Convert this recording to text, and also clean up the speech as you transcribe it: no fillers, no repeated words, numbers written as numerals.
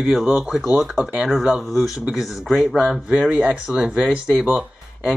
Give you a little quick look of Android Riivolution because it's great ROM, very excellent, very stable. And